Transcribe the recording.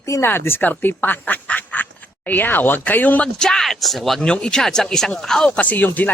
Na, diskarte pa. Kaya huwag kayong mag-judge. Huwag niyong i-judge ang isang tao kasi yung